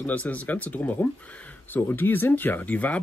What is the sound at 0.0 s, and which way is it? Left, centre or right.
Speech, centre.